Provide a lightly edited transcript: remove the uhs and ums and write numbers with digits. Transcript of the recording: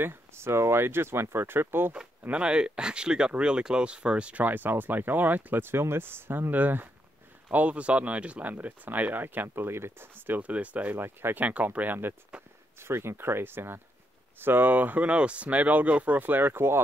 So I just went for a triple, and then I actually got really close first try, so I was like, alright, let's film this, and all of a sudden I just landed it, and I can't believe it still to this day, like, I can't comprehend it. It's freaking crazy, man. So who knows, maybe I'll go for a flair quad.